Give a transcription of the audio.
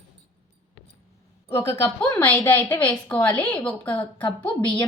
ఒక కప్పు మైదా అయితే వేసుకోవాలి. ఒక కప్పు బియ్యం.